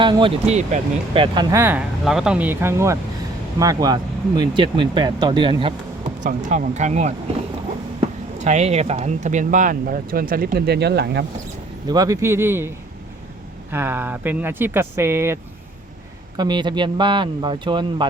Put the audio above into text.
ค่างวดอยู่ที่88,500เราก็ต้องมีค่างวด มากกว่า17,000 18,000ต่อเดือนครับ2เท่าของค่างวด ใช้เอกสารทะเบียนบ้านบัตรประชาชนสลิปเงินเดือนย้อนหลังครับ หรือว่าพี่ๆที่ เป็นอาชีพเกษตร ก็มีทะเบียนบ้านบัตรประชาชนบัตร